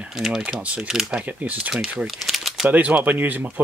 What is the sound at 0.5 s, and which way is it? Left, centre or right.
Speech, right.